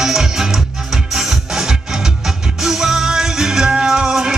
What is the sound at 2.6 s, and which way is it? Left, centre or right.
Music, centre.